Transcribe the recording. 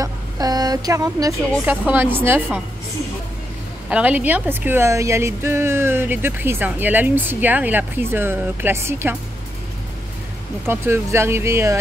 49,99 €. Alors elle est bien parce que il y a les deux prises, hein. Il y a l'allume-cigare et la prise classique, hein. Donc quand vous arrivez à